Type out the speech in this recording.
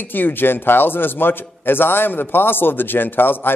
To you Gentiles, and as much as I am the apostle of the Gentiles, I